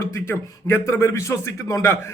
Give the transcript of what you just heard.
പ്രവർത്തിക്കും. എത്ര പേർ വിശ്വസിക്കുന്നുണ്ട്?